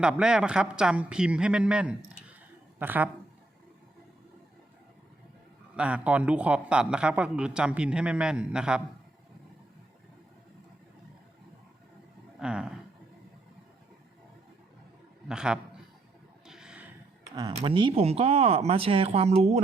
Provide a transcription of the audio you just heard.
ดับแรกนะครับจำพิมพ์ให้แม่นๆนะครับ ก่อนดูขอบตัดนะครับ ก็คือจำพิมพ์ให้แม่นๆนะครับ นะครับ วันนี้ผมก็มาแชร์ความรู้